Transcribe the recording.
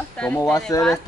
¿Cómo va a ser?